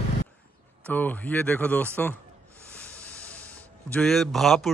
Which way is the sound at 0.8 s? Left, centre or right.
Centre.